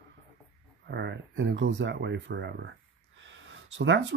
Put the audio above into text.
All right, and it goes that way forever. So that's